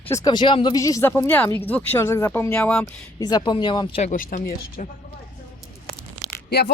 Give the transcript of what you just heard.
Wszystko wzięłam, no widzisz, zapomniałam i dwóch książek zapomniałam i zapomniałam czegoś tam jeszcze. Ja.